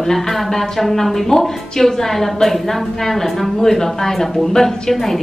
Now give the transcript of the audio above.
Là A351, chiều dài là 75, ngang là 50 và vai là 47. Chiếc này.